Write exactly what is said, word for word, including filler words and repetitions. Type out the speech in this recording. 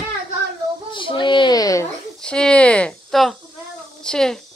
칠, 칠, 또, 칠.